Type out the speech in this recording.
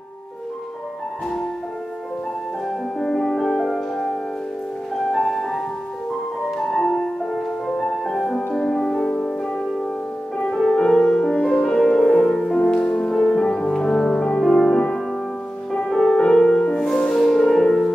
(no speech)